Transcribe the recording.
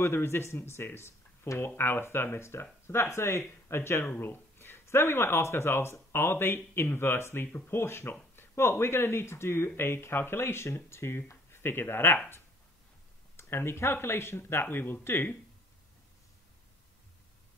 The resistances for our thermistor. So that's a general rule. So then we might ask ourselves, are they inversely proportional? Well, we're going to need to do a calculation to figure that out. And the calculation that we will do